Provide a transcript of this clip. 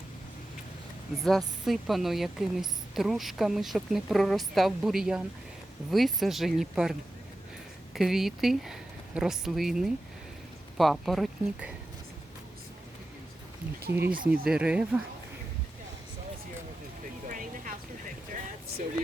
Засипано якимись стружками, щоб не проростав бур'ян. Висаджені квіти, рослини, папоротник, які різні дерева.